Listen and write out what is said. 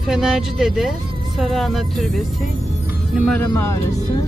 Fenerci Dede, Sarıana Türbesi, Nimara Mağarası.